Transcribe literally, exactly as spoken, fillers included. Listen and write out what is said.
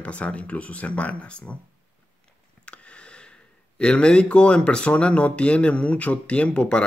Pasar incluso semanas, ¿no? El médico en persona no tiene mucho tiempo para